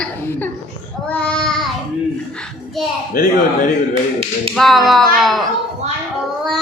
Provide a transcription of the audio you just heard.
Y Z. Very good, very good, very good, very good. বাহ বাহ বাহ।